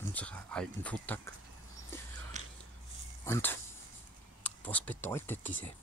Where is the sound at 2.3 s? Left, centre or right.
Right.